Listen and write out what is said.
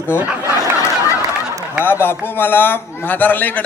हा बापू मला म्हातारा लय.